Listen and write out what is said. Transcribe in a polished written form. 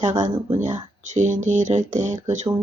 자가 누구냐? 주인이 이를 때에 그 종.